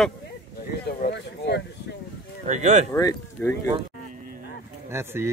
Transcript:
Very good. All right, very good. That's the